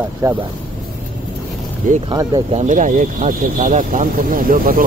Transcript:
शाबाश। एक हाथ का कैमरा, एक हाथ से सारा काम करना है। लो पकड़ो।